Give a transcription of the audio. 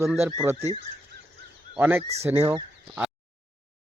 বোনদের প্রতি অনেক স্নেহ।